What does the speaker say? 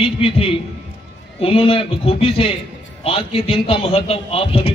भी थी, उन्होंने बखूबी से आज के दिन का महत्व आप सभी।